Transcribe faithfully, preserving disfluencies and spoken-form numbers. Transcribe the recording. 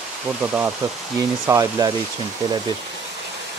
Burada da artıq yeni sahibləri üçün belə bir